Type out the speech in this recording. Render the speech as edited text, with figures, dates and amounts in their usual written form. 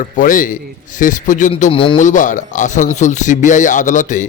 পরে শেষ পর্যন্ত মঙ্গলবার আসানসোল সিবিআই আদালতে।